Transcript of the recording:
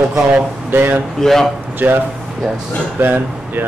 Roll call, Dan, Yeah. Jeff, Yes. Ben?